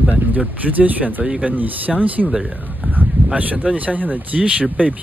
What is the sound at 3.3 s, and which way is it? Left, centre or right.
Speech, right.